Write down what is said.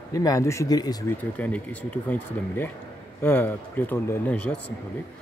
اللي ما عندوش يدير essuie-tout تانيك، essuie-tout فين تخدم مليح، plutôt lingette، سمحوا لي.